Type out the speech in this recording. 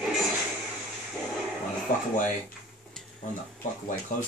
Run the fuck away. Run the fuck away. Close.